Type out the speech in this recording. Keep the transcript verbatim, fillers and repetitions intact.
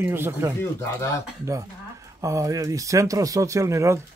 Za hranu. Da, da. Da. A iz centra socijalni rad?